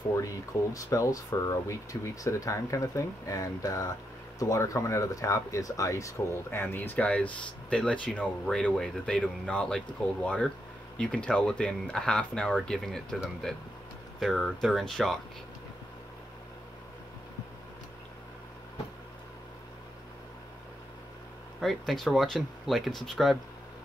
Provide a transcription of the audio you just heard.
40 cold spells for a week, 2 weeks at a time kind of thing, and the water coming out of the tap is ice cold, and these guys, they let you know right away that they do not like the cold water. You can tell within a half an hour giving it to them that they're in shock. Alright, thanks for watching. Like and subscribe.